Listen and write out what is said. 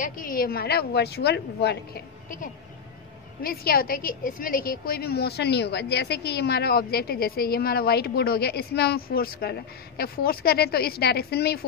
कि ये हमारा वर्चुअल वर्क है, ठीक है। मीन्स क्या होता है कि इसमें देखिए कोई भी मोशन नहीं होगा। जैसे कि ये हमारा ऑब्जेक्ट है, जैसे ये हमारा व्हाइट बोर्ड हो गया, इसमें हम फोर्स कर रहे हैं, जब फोर्स कर रहे हैं तो इस डायरेक्शन में ही।